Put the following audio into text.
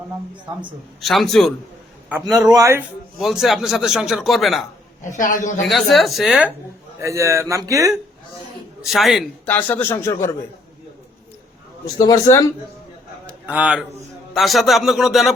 নাম শামসুল। শামসুল, আপনার ওয়াইফ বলছে আপনার সাথে সংসার করবে না, ঠিক আছে? সে এই যে নাম কি, শাহিন, তার সাথে সংসার করবে, বুঝতে পারছেন? আর তার সাথে আপনার কোনো দেনা।